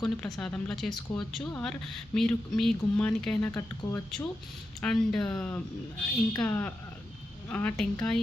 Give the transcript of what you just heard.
ప్రసాదంలా చేసుకోవచ్చు, ఆర్ మీరు మీ గుమ్మానికైనా కట్టుకోవచ్చు. అండ్ ఇంకా ఆ టెంకాయ.